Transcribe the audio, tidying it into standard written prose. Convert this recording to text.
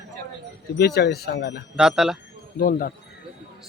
ते 42 सांगायला. दाताला? दोन दात.